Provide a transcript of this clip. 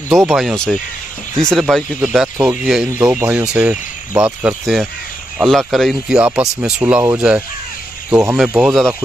दो भाइयों से, तीसरे भाई की तो डेथ हो गई है, इन दो भाइयों से बात करते हैं। अल्लाह करे इनकी आपस में सुलह हो जाए तो हमें बहुत ज़्यादा।